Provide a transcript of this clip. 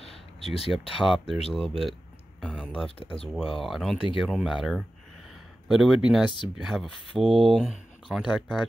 As you can see up top, there's a little bit left as well. I don't think it'll matter, but it would be nice to have a full contact patch.